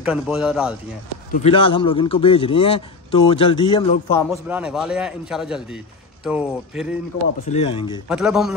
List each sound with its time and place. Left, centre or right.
0.0 s a man's voice: centre
1.3 s a man's voice: centre
4.3 s a man's voice: centre
7.5 s a man's voice: centre
8.1 s a man's voice: centre